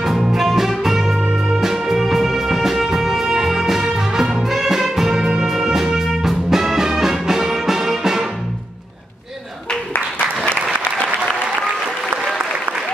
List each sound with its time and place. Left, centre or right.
0.0 s music: centre
10.1 s applause: left